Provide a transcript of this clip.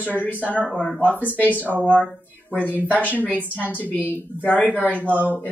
Surgery center or an office-based OR where the infection rates tend to be very, very low.